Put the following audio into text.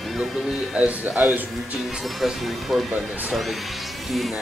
Literally, as I was reaching to press the record button, it started doing that.